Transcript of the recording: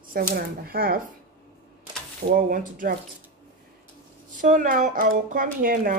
7.5 for what we want to draft. So now I will come here now.